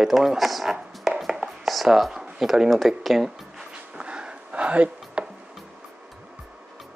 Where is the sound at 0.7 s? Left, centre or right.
Centre.